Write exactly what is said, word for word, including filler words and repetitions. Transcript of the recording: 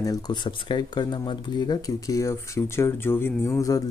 Channel को subscribe करना मत भूलिएगा, क्योंकि यह फ्यूचर जो भी न्यूज़ और।